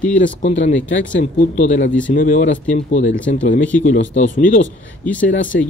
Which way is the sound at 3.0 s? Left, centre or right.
Left.